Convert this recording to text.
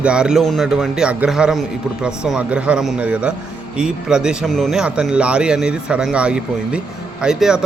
దారిలో ఉన్నటువంటి అగ్రహారం, ఇప్పుడు ప్రస్తుతం అగ్రహారం ఉన్నది కదా, ఈ ప్రదేశంలోనే అతని లారీ అనేది సడన్గా ఆగిపోయింది. అయితే.